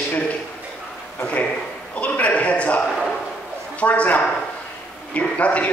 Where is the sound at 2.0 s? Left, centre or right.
Left.